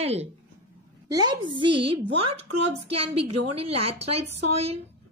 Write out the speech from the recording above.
Let's see what crops can be grown in laterite soil.